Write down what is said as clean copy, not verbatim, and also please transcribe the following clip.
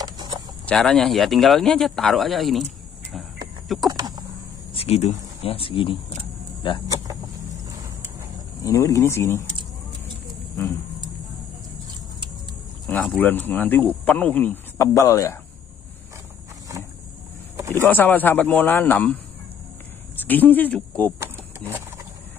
Caranya ya tinggal ini aja, taruh aja ini. Nah, cukup segitu ya, segini. Nah, dah. Ini pun gini segini. Setengah bulan nanti penuh nih, tebal ya. Jadi kalau sahabat-sahabat mau nanam segini sih cukup ya.